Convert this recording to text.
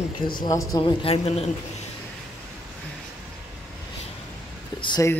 Because last time I came in and see.